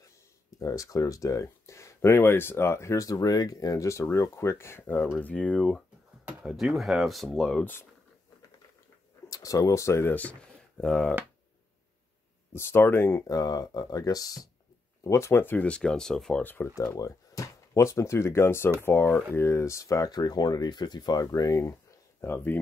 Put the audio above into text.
As clear as day. But anyways, here's the rig and just a real quick review. I do have some loads. So I will say this. Starting, I guess, what's went through this gun so far, let's put it that way. What's been through the gun so far is factory Hornady 55 grain V.